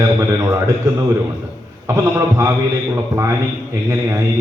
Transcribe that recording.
റിട്ടയർമെൻറ്റിനോട് അടുക്കുന്നവരുമുണ്ട്. അപ്പം നമ്മുടെ ഭാവിയിലേക്കുള്ള പ്ലാനിങ് എങ്ങനെയായിരിക്കും?